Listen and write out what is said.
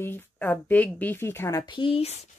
A big beefy kind of piece.